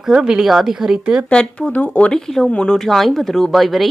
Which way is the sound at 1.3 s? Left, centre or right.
Left.